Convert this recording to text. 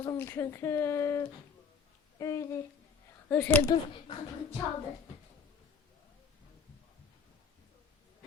Çünkü öyle. Öyle dur, kapı çaldı.